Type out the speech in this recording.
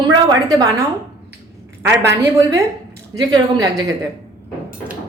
তোমরাও বাড়িতে বানাও আর বানিয়ে বলবে যে কীরকম লাগছে খেতে।